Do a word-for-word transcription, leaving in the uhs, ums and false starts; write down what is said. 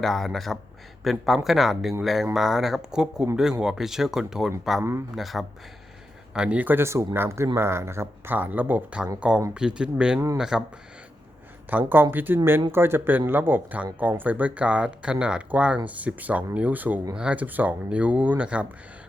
ดาลนะครับ เป็นปั๊มขนาด หนึ่ง แรงม้านะครับ ควบคุมด้วยหัว Pressure Control ปั๊มนะครับ อันนี้ก็จะสูบน้ำขึ้นมานะครับ ผ่านระบบถังกรอง Pretreatment นะครับ ถังกรอง Pretreatment ก็จะเป็นระบบถังกรองไฟเบอร์กลาสขนาดกว้าง สิบสอง นิ้วสูง ห้าสิบสอง นิ้วนะครับ